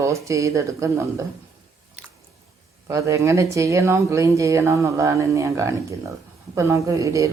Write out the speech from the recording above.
Roast ചെയ്തെടുക്കുന്നുണ്ട്. അപ്പോൾ അതെങ്ങനെ ചെയ്യണം, ക്ലീൻ ചെയ്യണം എന്നുള്ളതാണ് ഇന്ന് ഞാൻ കാണിക്കുന്നത്. അപ്പോൾ നമുക്ക് വീഡിയോയിൽ.